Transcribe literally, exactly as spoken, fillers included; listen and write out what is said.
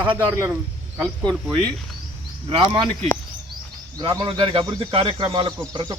రహదారులను కలుపుకొని పోయి గ్రామానికి, గ్రామంలో జరిగే అభివృద్ధి కార్యక్రమాలకు ప్రతి.